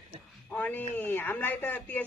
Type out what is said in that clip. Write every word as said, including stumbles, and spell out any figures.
अनि हामीलाई त।